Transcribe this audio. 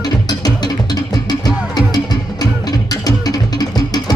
(no speech)